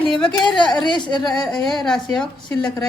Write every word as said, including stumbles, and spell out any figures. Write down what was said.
बघ, हे र- रेस र- हे राशी शिल्लक.